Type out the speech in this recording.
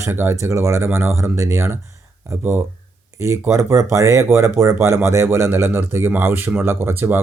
കാഴ്ചകൾ വളരെ മനോഹരം തന്നെയാണ്. അപ്പോൾ ഈ കോരപ്പുഴ, പഴയ കോരപ്പുഴ പാലം അതേപോലെ നിലനിർത്തുകയും ആവശ്യമുള്ള കുറച്ച് ഭാഗം.